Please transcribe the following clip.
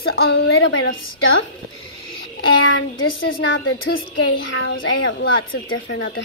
A little bit of stuff. And this is not the Tsuke house. I have lots of different other